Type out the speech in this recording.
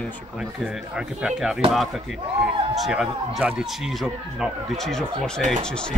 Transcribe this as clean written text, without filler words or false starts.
Anche perché è arrivata che si era già deciso, no, deciso forse è eccessivo.